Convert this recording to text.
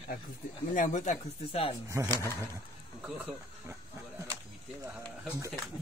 Agustus, menyambut Agustusan. Kok ora ana duwite lah.